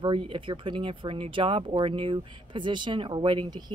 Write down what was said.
If you're putting in for a new job or a new position or waiting to